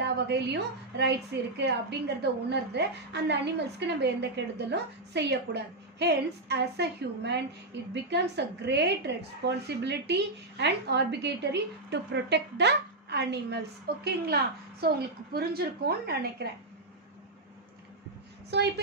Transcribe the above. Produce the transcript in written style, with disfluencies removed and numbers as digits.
வகையிலையும் ரைட்ஸ் இருக்குது அப்படிங்கிறத உணர்ந்து அந்த அனிமல்ஸ்க்கு நம்ம எந்த கெடுதலும் செய்யக்கூடாது. Hence, as a human, it becomes a great responsibility and obligatory to protect the animals. ஓகேங்களா? ஸோ உங்களுக்கு புரிஞ்சிருக்கும்னு நினைக்கிறேன். ஸோ இப்போ